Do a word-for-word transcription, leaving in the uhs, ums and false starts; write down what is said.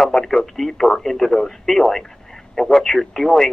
Someone to go deeper into those feelings. And what you're doing